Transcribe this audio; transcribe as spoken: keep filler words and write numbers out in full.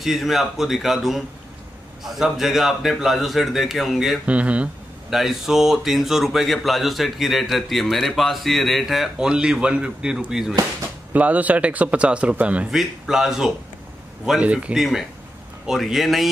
चीज मैं आपको दिखा दूं, सब जगह आपने प्लाजो सेट देखे होंगे, हम्म हम्म ढाई सौ तीन सौ रुपए के प्लाजो सेट की रेट रहती है। मेरे पास ये रेट है only one fifty rupees में, प्लाजो सेट एक सौ पचास रुपए में with palazzo one fifty में। और ये नहीं।